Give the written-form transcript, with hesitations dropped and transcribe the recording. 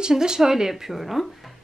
İçin de şöyle yapıyorum.